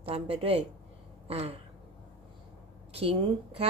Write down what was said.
ตามไปด้วย ขิงค่